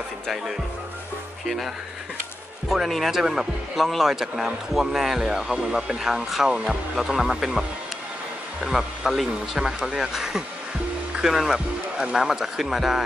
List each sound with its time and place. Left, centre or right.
2.7 s speech: centre
8.6 s speech: centre